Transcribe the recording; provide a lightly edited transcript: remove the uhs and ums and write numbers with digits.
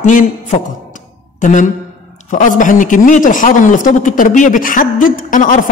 2 فقط. تمام؟ فأصبح ان كمية الحاضنة اللي في طبق التربية بتحدد أنا ارفع.